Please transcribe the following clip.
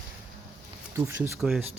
Tu wszystko jest.